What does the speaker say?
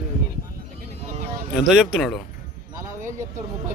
ఎంత చెప్తున్నాడు? 40,000 చెప్తాడు. 30.